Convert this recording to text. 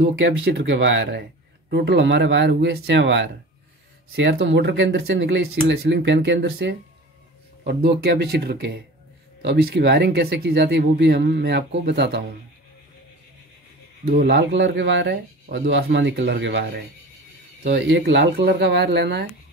दो कैपेसिटर के वायर है। टोटल हमारे वायर हुए 6 वायर। 6 तो मोटर के अंदर से निकले, सीलिंग फैन के अंदर से, और दो कैपेसिटर के। तो अब इसकी वायरिंग कैसे की जाती है वो भी मैं आपको बताता हूँ। दो लाल कलर के वायर है और दो आसमानी कलर के वायर है। तो एक लाल कलर का वायर लेना है।